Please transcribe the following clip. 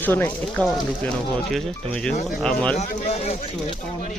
151 રૂપિયાનો ભાવ થયો છે. તમે જોયું આ માલ.